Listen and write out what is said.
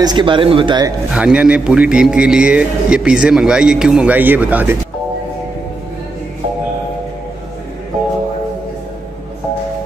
इसके बारे में बताएं, हानिया ने पूरी टीम के लिए ये पिज़्ज़े मंगवाए, ये क्यों मंगवाए ये बता दें।